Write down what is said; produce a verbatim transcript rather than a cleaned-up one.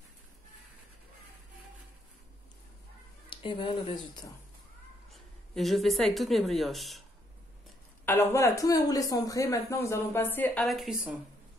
Et voilà le résultat. Et je fais ça avec toutes mes brioches. Alors voilà, tous mes roulés sont prêts. Maintenant, nous allons passer à la cuisson.